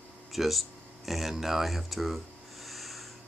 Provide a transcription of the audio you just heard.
And now I have to